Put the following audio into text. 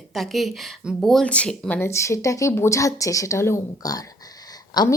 তাকে বলছে, মানে সেটাকে বোঝাচ্ছে, সেটা হলো ওঙ্কার। আমি।